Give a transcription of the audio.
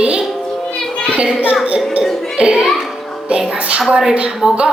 내가 사과를 다 먹어.